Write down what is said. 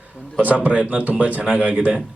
ಹೊಸ ಪ್ರಯತ್ನ ತುಂಬ ಚೆನ್ನಾಗಾಗಿದೆ.